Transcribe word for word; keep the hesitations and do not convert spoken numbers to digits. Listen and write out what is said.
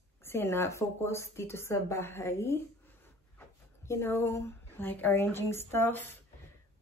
Kasi na focus dito sa bahay. You know, like arranging stuff.